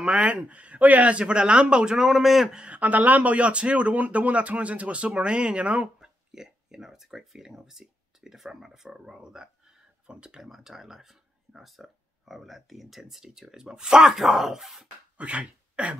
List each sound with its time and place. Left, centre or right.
0.2 s speech: right; by 2.5 s centre
2.5 s speech: right
5.9 s speech: centre
15.1 s speech: right